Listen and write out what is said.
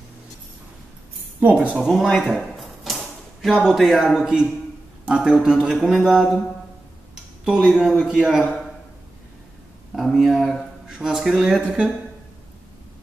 Bom, pessoal, vamos lá então. Já botei água aqui até o tanto recomendado. Tô ligando aqui a minha churrasqueira elétrica.